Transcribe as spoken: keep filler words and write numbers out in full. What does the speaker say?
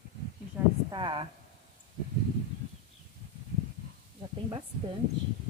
Que já está... Já tem bastante.